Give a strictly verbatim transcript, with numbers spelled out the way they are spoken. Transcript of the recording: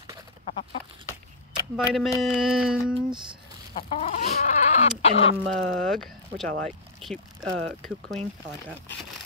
Vitamins in the mug, which I like. Cute, uh, Coop Queen. I like that.